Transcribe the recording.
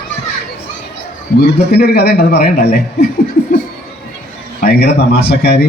ഗുരുദത്തിന്റെ ഒരു കഥയുണ്ട്, അത് പറയണ്ടല്ലേ. ഭയങ്കര തമാശക്കാരി.